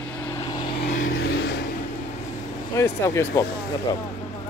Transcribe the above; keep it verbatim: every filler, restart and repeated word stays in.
No jest całkiem spoko, naprawdę.